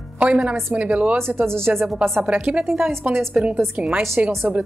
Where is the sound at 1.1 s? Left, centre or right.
Right.